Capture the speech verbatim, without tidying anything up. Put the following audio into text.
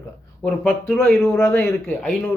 ஒரு பத்து ரூபா இருபது ரூபா தான் இருக்குது. ஐநூறு.